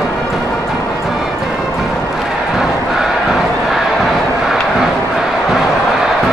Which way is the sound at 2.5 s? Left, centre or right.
Centre.